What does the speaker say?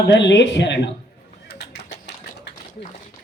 ದಲ್ಲಿ ಶರಣು.